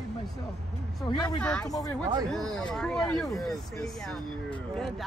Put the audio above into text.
Myself. So here we go. Come over here. Who are you? Good to see you. Good.